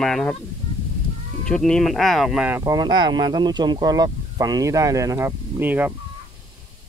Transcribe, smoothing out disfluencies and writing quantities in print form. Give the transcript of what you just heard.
มานะครับ ชุดนี้มันอ้าออกมาพอมันอ้าออกมาท่านผู้ชมก็ล็อกฝั่งนี้ได้เลยนะครับ นี่ครับ